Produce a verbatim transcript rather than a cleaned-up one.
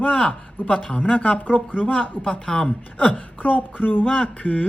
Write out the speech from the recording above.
อุปถัมภ์นะครับ ครอบครัวอุปถัมภ์เออครอบครัวคือ